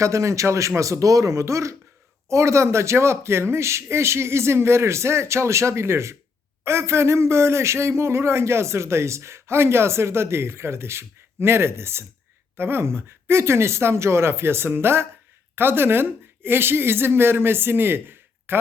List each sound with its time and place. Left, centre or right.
0.0 s speech: right